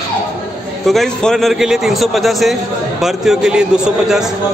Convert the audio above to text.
तो guys foreigner के लिए 350 है, भारतीयों के लिए 250।